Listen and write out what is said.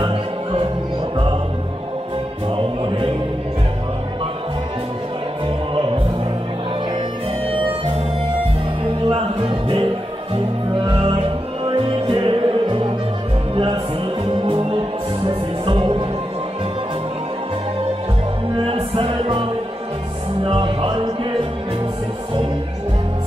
Ja silti luoksesi soi. Yönsä ja kaiken se soi.